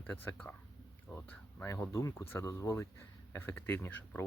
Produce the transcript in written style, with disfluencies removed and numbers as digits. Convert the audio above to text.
ТЦК. От. На його думку, це дозволить ефективніше проводити.